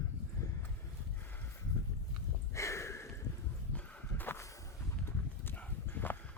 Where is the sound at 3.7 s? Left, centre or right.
Left.